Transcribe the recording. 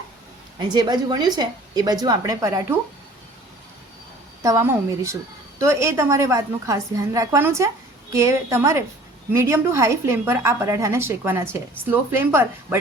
અને જે બાજુ વણ્યું છે એ બાજુ આપણે પરાઠું તવામાં ઉમેરીશું. તો એ તમારે વાતનું ખાસ ધ્યાન રાખવાનું છે કે તમારે medium two high flame પર આ પરાઠાને શેકવાના છે. સ્લો ફ્લેમ પર.